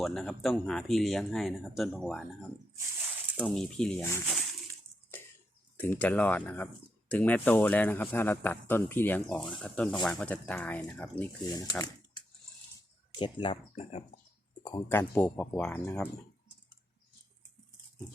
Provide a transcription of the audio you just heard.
นะครับ ต้องหาพี่เลี้ยงให้นะครับ ต้นผักหวานนะครับ ต้องมีพี่เลี้ยงนะครับ ถึงจะรอดนะครับ ถึงแม้โตแล้วนะครับ ถ้าเราตัดต้นพี่เลี้ยงออกนะครับ ต้นผักหวานก็จะตายนะครับ นี่คือนะครับ เคล็ดลับนะครับ ของการปลูกผักหวานนะครับ